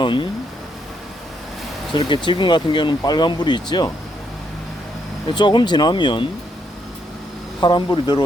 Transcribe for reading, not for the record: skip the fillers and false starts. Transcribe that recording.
저렇게 지금 같은 경우는 빨간불이 있죠. 조금 지나면 파란불이 들어.